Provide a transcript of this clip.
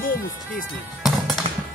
Бонус песни.